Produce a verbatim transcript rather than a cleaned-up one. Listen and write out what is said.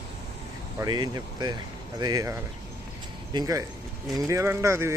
వాడు ఏం చెప్తే అదే చేయాలి. ఇంకా ఇండియాలో అంటే అది.